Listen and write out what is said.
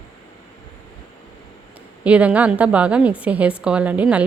ఈ విధంగా అంతా బాగా మిక్స్ చేసేసుకోవాలండి.